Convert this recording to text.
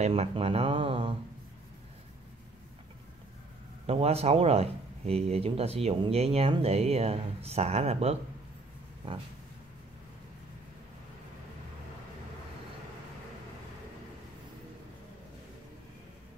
Bề mặt mà nó quá xấu rồi thì chúng ta sử dụng giấy nhám để xả ra bớt. Đó.